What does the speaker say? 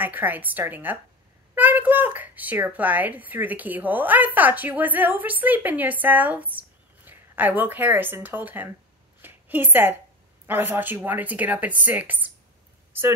I cried, starting up. 9 o'clock, she replied through the keyhole. I thought you was oversleeping yourselves. I woke Harris and told him. He said, I thought you wanted to get up at 6. So